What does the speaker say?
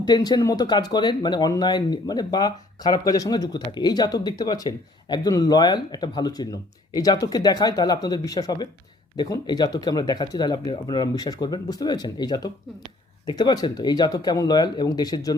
Tension মতো কাজ করেন, মানে অন্যায় মানে বা খারাপ কাজের সঙ্গে যুক্ত থাকে। এই জাতক দেখতে পাচ্ছেন একজন লয়াল, একটা ভালো চিহ্ন। এই জাতককে দেখায় তাহলে আপনাদের বিশ্বাস হবে। দেখুন এই জাতককে আমরা দেখাচ্ছি, তাহলে আপনারা বিশ্বাস করবেন। বুঝতে পেরেছেন? এই জাতক দেখতে পাচ্ছেন তো, এই জাতক কেমন লয়াল এবং দেশের জন্য।